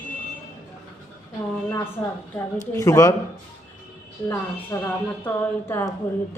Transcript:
না sir, diabetes. Sugar? না sir, আমার তো এটা।